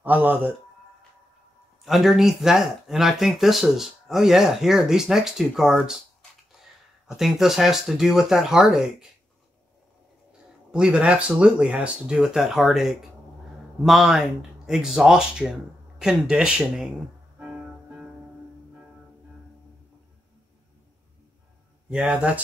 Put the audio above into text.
I love it. Underneath that, and I think this is, oh yeah, here, these next two cards. I think this has to do with that heartache. I believe it absolutely has to do with that heartache. Mind, exhaustion, conditioning. Yeah, that's